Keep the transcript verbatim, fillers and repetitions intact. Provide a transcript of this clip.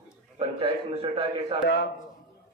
पंचायत सदस्यता के साथ।